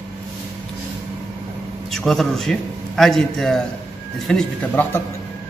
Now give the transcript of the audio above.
شوكولاتة الروشيه عادي، انت ال finish بتاع براحتك.